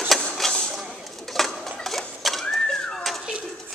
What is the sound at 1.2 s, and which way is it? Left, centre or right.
Bird, centre.